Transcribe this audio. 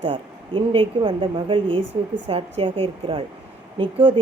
இன்றைக்கும் அந்த மகள் இயேசுவுக்கு சாட்சியாக இருக்கிறாள்.